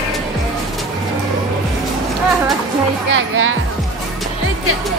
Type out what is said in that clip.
Ah, ahí cagado.